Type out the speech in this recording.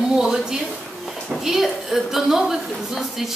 Молоді. І до нових зустрічей.